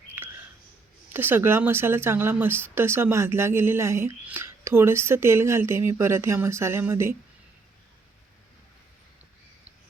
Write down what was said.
तर सगळा मसाला चांगला मस्त असा भाजला गेलेला आहे. थोडंसं तेल घालते मी परत ह्या मसाल्यामध्ये.